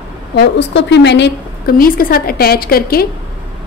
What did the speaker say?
और उसको फिर मैंने कमीज़ के साथ अटैच करके।